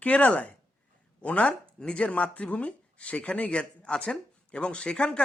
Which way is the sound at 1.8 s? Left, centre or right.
Left.